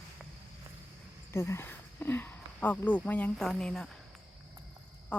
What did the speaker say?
เดี๋ยวค่ะ ออกลูกมายังตอนนี้เนาะ